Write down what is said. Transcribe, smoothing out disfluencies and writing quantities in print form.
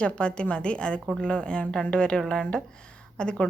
ചപ്പാത്തി മതി. അതിൽ കൂടുതൽ ഞാൻ രണ്ടുപേരെ ഉള്ളതുകൊണ്ട് അതിൽ കൂടുതൽ.